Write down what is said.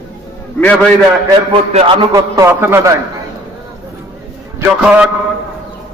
মেয়ে ভাইরা, এর মধ্যে আনুগত্য আছে না নাই? যখন